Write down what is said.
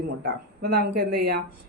ബുദ്ധിമുട്ടാണ്. അപ്പോൾ നമുക്ക് എന്ത് ചെയ്യാം?